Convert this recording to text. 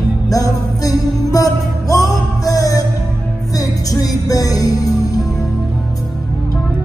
Nothing but want that victory, babe.